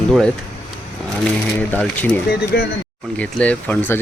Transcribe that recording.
तांदूळ आहेत आणि हे दालचिनी आहे. आपण घेतलं आहे फणसाच्या.